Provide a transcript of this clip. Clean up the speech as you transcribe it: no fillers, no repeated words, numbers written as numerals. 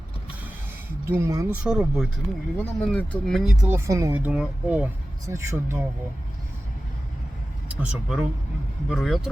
Думаю, ну що робити? Ну, і вона мені телефонує, думаю, о, це чудово. А що, беру я.